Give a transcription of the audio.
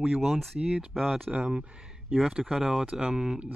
You won't see it, but you have to cut out.